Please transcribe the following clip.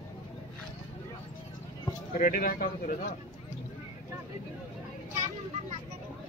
Ready रहे का तो।